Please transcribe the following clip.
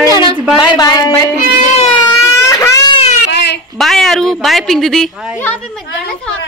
Bye bye bye bye Aaru, bye pink दीदी। यहाँ पे मत जाना।